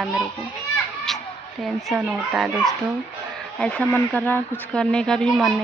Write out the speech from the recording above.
मेरे को, टेंशन होता है दोस्तों। ऐसा मन कर रहा है कुछ करने का भी मन।